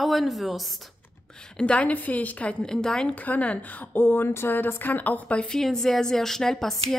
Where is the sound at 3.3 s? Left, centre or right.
Centre.